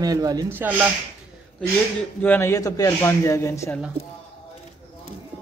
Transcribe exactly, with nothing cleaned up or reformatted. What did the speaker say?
Mail वाली इंशाल्लाह। तो ये जो है ना ये तो पेयर बन जाएगा इंशाल्लाह।